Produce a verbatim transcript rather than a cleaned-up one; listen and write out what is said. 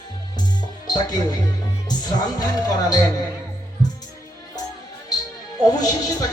তাকে স্নান ধ্যান করালেন। অবশেষে তাকে।